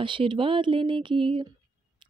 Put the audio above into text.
आशीर्वाद लेने की।